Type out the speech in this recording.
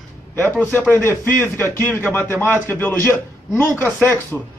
É para você aprender física, química, matemática, biologia, nunca sexo.